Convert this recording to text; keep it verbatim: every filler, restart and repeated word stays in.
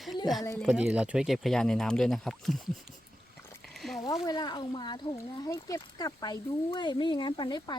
ไม่เหลืออะไรแล้ว พอดีเราช่วยเก็บขยะในน้ำด้วยนะครับ บอกว่าเวลาเอามาถุงเนี่ยให้เก็บกลับไปด้วย ไม่อย่างนั้นปันได้ไป